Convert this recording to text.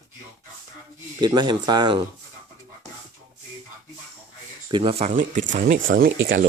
ปิดมาแหมฝั่ง ปิดมาฝั่งนี้ ปิดฝั่งนี้ ฝั่งนี้ อีกอะ